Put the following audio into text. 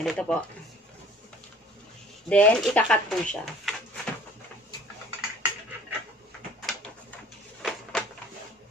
Ito po. Then, ikakat po siya.